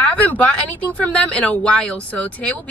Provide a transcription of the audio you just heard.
I haven't bought anything from them in a while, so today will be